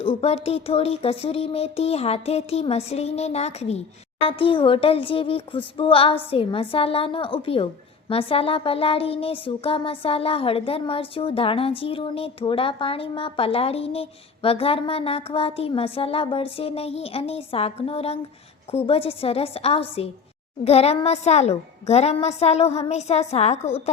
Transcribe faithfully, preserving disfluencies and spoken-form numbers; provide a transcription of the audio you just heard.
ઉપરથી થોડી કસૂરી મેથી હાથેથી મસળીને નાખવી. આનાથી હોટલ જેવી ખુશ્બુ આવશે. મસાલાનો ઉપયોગ: મસાલા પલાળીને સૂકા મસાલા, હળદર, મરચું, ધાણા જીરુંને થોડા પાણીમાં પલાળીને વઘારમાં નાખવાથી મસાલા બળશે નહીં અને શાકનો રંગ ખૂબ જ સરસ આવશે. ગરમ મસાલો. ગરમ મસાલો હંમેશા શાક ઉતાર.